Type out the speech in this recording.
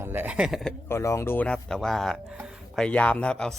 นั่นแหละ ก็ลองดูนะครับ แต่ว่า พยายามนะครับเอา